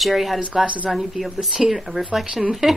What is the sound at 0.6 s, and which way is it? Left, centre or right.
Speech, right.